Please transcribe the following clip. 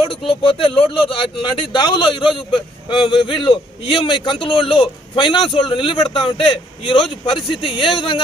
లోడుకు పోతే లోడ్లో నడి దావలో ఈరోజు వీళ్ళు ఈఎంఐ కంతుల వాళ్ళు, ఫైనాన్స్ వాళ్ళు నిలబెడతా ఉంటే ఈ రోజు పరిస్థితి ఏ విధంగా.